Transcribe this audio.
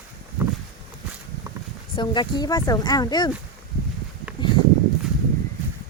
ส่งกะขี้พอส่ง อ้าว ดึง